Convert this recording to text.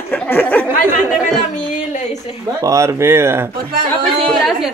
Ay, mándemela a mí, le dice. Por vida. Por favor. Ah, pues sí, gracias.